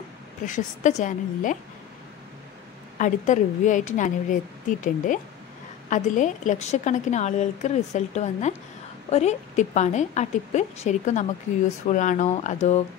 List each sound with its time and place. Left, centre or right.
0.5 s a woman's voice: left
3.0 s a woman's voice: left